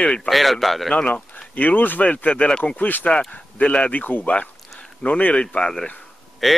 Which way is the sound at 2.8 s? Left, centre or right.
Left.